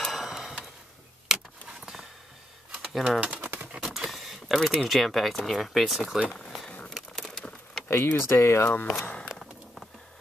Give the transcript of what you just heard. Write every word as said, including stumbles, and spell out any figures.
Gonna, everything's jam-packed in here, basically. I used a, um,